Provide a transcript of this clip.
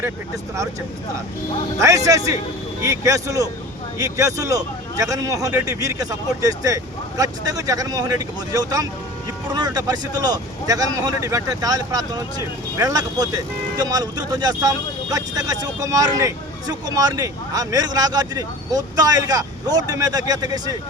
పెట్టిస్తున్నారు, చెప్పిస్తున్నారు. దయచేసి ఈ కేసుల్లో జగన్మోహన్ రెడ్డి వీరికి సపోర్ట్ చేస్తే ఖచ్చితంగా జగన్మోహన్ రెడ్డికి బుద్ధి చెబుతాం. ఇప్పుడున్నటువంటి పరిస్థితుల్లో జగన్మోహన్ రెడ్డి వెంటనే తెనాలి ప్రాంతం నుంచి వెళ్ళకపోతే ఉద్యమాలు ఉధృతం చేస్తాం. ఖచ్చితంగా శివకుమారుని ఆ మేరుగు నాగార్జుని ముద్దాయిలుగా రోడ్డు మీద గీత గీసి.